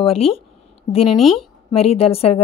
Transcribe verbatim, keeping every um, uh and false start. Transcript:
దీనిని మరీ దలసరిగా.